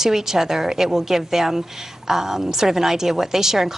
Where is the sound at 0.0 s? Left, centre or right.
Centre.